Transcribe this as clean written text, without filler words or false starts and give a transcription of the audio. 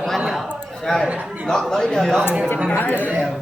ใช่เลาะเลาะเดียวเลาะ